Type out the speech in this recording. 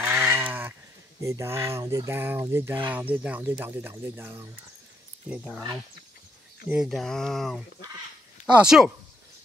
Dedão, dedão, dedão, dedão, dedão, dedão, dedão. Dedão, dedão. Ah, شوف.